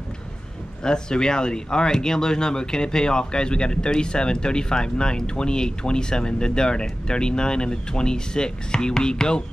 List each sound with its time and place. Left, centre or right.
0.8 s speech: centre